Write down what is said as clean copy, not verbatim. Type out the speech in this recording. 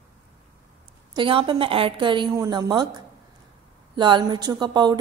तो यहाँ पे मैं ऐड कर रही हूँ नमक, लाल मिर्चों का पाउडर।